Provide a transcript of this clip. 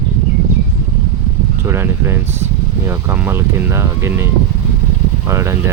చూడండి ఫ్రెండ్స్, ఈ కమ్మల కింద గిన్నె పడడం.